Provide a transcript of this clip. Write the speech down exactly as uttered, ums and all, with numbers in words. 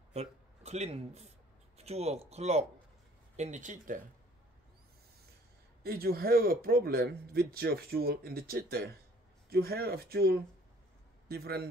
Clean fuel clock indicator. If you have a problem with your fuel indicator, you have a fuel different.